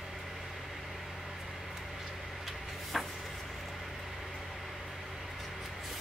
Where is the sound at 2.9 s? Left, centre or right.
Centre.